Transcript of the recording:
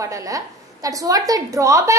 That's what the drawback.